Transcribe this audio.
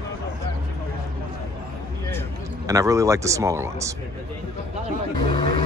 And I really like the smaller ones.